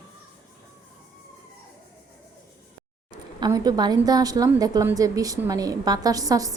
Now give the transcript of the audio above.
আমি একটু বারিন্দা আসলাম, দেখলাম যে মানে বাতাস ছাড়ছে।